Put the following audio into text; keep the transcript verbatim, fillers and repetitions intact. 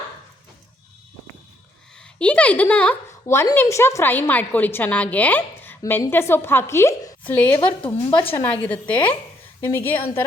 ಈಗ ಇದನ್ನು ಒಂದು ನಿಮಿಷ ಫ್ರೈ ಮಾಡ್ಕೊಳ್ಳಿ ಚೆನ್ನಾಗೆ. ಮೆಂತ್ಯ ಸೊಪ್ಪು ಹಾಕಿ ಫ್ಲೇವರ್ ತುಂಬ ಚೆನ್ನಾಗಿರುತ್ತೆ ನಿಮಗೆ ಒಂಥರ.